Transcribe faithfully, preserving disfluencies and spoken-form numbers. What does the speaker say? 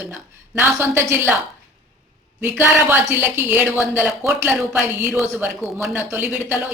నా సొంత జిల్లా వికారాబాద్ జిల్లాకి ఏడు వందల కోట్ల రూపాయలు ఈ రోజు వరకు మొన్న తొలి విడతలో.